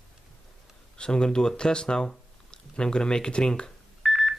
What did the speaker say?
So I'm gonna do a test now, and I'm gonna make it ring.